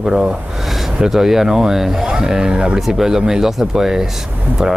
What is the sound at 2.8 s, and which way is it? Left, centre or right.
Speech, centre.